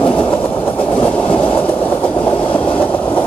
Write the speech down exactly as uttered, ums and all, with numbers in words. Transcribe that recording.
(no speech)